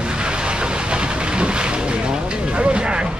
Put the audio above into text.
来。